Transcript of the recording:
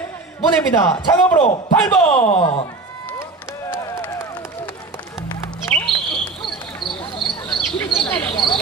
무대입니다. 참가번호 8번.